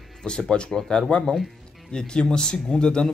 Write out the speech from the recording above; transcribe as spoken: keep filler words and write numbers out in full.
Você pode colocar uma mão e aqui uma segunda dando.